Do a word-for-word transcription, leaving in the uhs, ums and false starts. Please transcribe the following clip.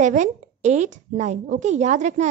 Seven eight nine. Okay, याद रखना।